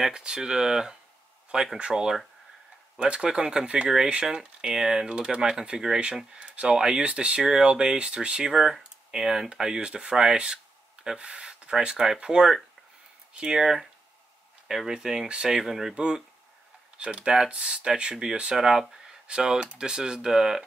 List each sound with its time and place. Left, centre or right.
0.1 s speech: centre
8.5 s speech: centre
9.8 s speech: right
14.9 s speech: centre
15.6 s speech: centre
15.9 s speech: right
17.5 s speech: right
18.6 s speech: centre
19.2 s speech: centre